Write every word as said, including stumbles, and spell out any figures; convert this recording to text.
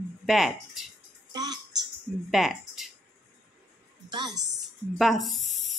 Bat. Bat. Bat. Bus. Bus.